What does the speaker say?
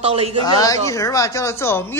到了一个月了都。你是吧？叫他做米。